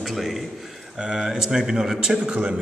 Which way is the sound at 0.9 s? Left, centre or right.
Centre.